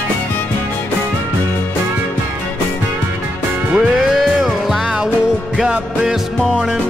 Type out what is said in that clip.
Well, I woke up this morning.